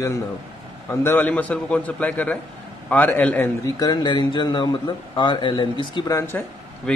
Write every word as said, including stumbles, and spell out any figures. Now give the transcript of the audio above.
Nerve. अंदर वाली muscle को कौन सप्लाई कर रहा है? R L N, recurrent laryngeal nerve, मतलब R L N किसकी ब्रांच है?